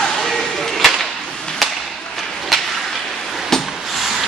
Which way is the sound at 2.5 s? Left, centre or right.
Centre.